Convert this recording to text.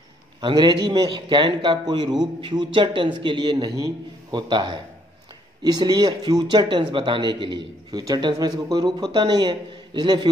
अंग्रेजी में कैन का कोई रूप फ्यूचर टेंस के लिए नहीं होता है, इसलिए फ्यूचर टेंस बताने के लिए, फ्यूचर टेंस में इसको कोई रूप होता नहीं है, इसलिए।